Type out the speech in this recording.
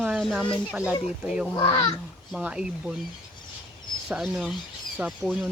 Namin pala dito yung mga ano, mga ibon sa ano, sa puno.